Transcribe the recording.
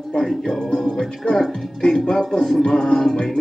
Поевочка, ты папа с мамой.